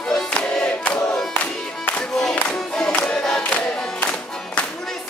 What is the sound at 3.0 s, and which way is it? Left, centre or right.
Choir, centre.